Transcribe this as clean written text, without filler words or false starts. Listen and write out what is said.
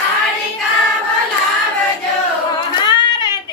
કાળિકા બોલાવજો. હારે.